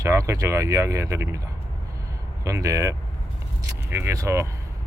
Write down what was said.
정확하게 제가 이야기해 드립니다. 그런데 여기서.